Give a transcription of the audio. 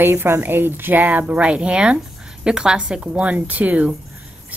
From a jab right hand, your classic 1-2.